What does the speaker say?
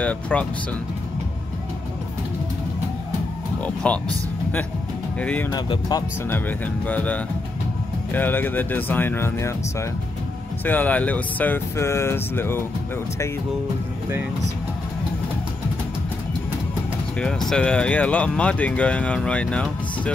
Props and, well, pops. They even have the pops and everything, but yeah, look at the design around the outside. See all like little sofas, little tables and things. So yeah, a lot of modding going on right now. Still.